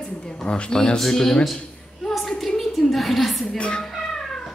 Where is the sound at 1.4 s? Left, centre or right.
Centre.